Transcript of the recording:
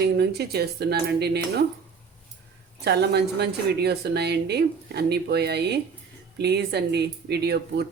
నుంచి చేస్తున్నానండి నేను. చాలా మంచి మంచి వీడియోస్ ఉన్నాయండి, అన్నీ పోయాయి. ప్లీజ్ అండి, వీడియో పూర్తి.